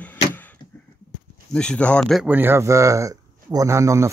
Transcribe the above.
This is the hard bit when you have one hand on the